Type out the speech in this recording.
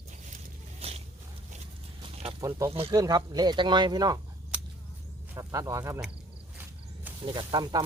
ครับฝนตกเมื่อคืนครับเละจังหน่อยพี่น้อง ครับตัดออกครับเนี่ย นี่ก็ตั้มตั้ม